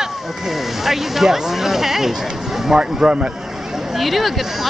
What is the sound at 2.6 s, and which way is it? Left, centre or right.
Speech, right.